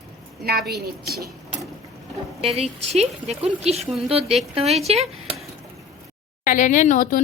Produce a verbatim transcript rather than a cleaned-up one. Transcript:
নাবিয়ে নিচ্ছি, দিচ্ছি। দেখুন কি সুন্দর দেখতে হয়েছে। চ্যানেলে নতুন।